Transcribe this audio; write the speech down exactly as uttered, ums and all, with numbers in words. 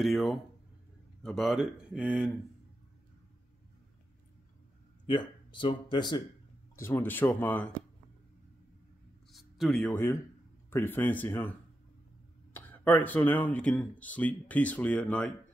Video about it, and yeah, so that's it. Just wanted to show off my studio here. Pretty fancy, huh? All right, so now you can sleep peacefully at night.